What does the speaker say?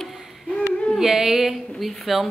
Yay, we filmed.